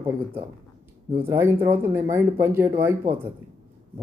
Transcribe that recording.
పలుకుతావు. నువ్వు త్రాగిన తర్వాత నీ మైండ్ పనిచేయడం ఆగిపోతుంది.